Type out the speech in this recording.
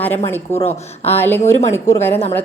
അരമണിക്കൂറോ അല്ലെങ്കിൽ ഒരു മണിക്കൂർ വരെ നമ്മൾ